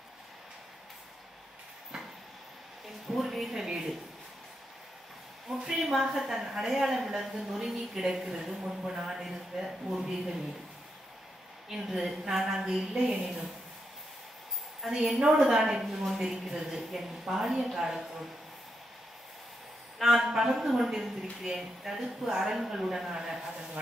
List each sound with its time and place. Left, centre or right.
3.1 s a woman's voice: centre
5.5 s a sound: centre
5.9 s a woman's voice: centre
11.7 s a woman's voice: centre
14.8 s a woman's voice: centre
15.1 s a woman's voice: centre
15.9 s a woman's voice: centre
20.0 s a woman's voice: centre